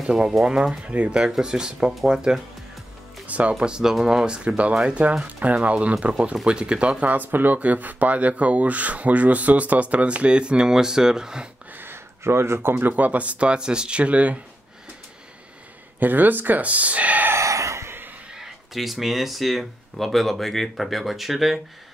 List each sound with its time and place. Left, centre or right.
0.0 s speech: centre
0.6 s speech: centre
1.2 s speech: centre
3.3 s music: right
3.5 s speech: centre
4.5 s speech: right
7.1 s speech: right; by 11.4 s centre
11.7 s speech: right
16.0 s speech: right
17.3 s a sound: right
18.3 s speech: centre